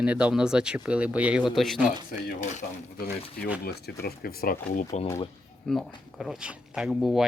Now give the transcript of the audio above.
Недавно зачепили, бо я його точно. Так, це його там в Донецькій області трошки в сраку лупанули. Ну, коротше, так буває.